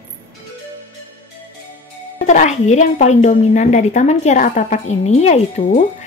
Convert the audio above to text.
Terakhir yang paling dominan dari Taman Kiara Artha Park ini yaitu